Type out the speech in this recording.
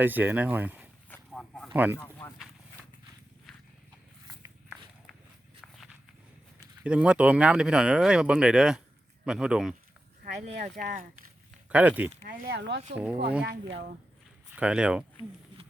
เสียนายหอย ห่อน นี่แต่งัวตัวงามเลยพี่น้องเอ้ยมาเบิ่งได้เด้อบ้านหัวดง ขายแล้วจ้า ขายแล้วติ ขายแล้วรอส่งของอย่างเดียว ขายแล้ว